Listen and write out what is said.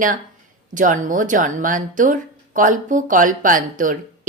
না। জন্ম জন্মান্তর, কল্প কল্পান্তর।